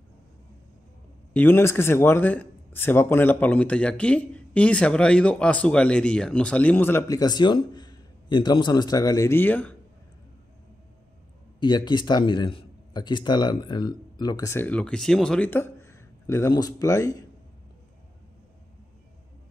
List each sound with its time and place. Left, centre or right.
1.3 s speech: centre
11.6 s speech: centre